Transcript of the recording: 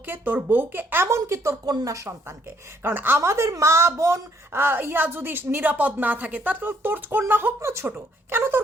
তোর বউকে, এমনকি তোর কন্যা সন্তানকে। কারণ আমাদের মা বোন ইয়া যদি নিরাপদ না থাকে, তাহলে তোর কন্যা হোক না ছোট, কেন তোর